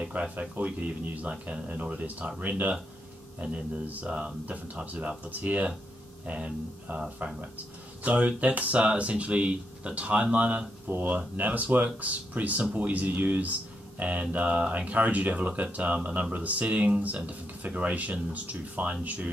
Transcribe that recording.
Graphic, or you could even use like an Autodesk type render, and then there's different types of outputs here and frame rates. So that's essentially the timeliner for Navisworks. Pretty simple, easy to use, and I encourage you to have a look at a number of the settings and different configurations to fine-tune.